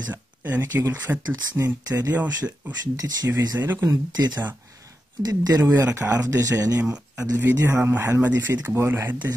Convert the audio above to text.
يعني كيقولك في هاد 3 سنين التالية واش ديت شي فيزا. الا كنت ديتها غادي دير oui، راك عارف déjà. يعني هاد الفيديو راه محال ما يفيدك بوالو حيت déjà.